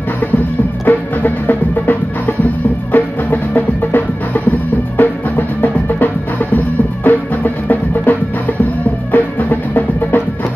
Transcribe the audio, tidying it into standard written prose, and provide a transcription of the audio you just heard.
(no speech)